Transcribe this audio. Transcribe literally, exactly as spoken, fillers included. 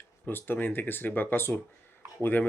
रुस्तम हिंद केसरी बकासूर उद्या.